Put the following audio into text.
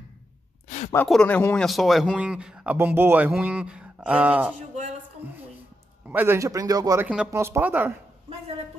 Mas a Corona é ruim, a Sol é ruim, a Bamboa é ruim. E a gente julgou elas como ruim. Mas a gente aprendeu agora que não é pro nosso paladar. Mas ela é